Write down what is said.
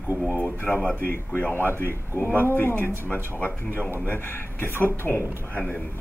뭐 드라마도 있고 영화도 있고 음악도 있겠지만 저 같은 경우는 이렇게 소통하는.